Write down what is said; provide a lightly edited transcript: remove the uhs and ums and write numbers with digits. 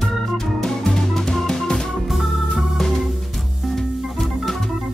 (no speech)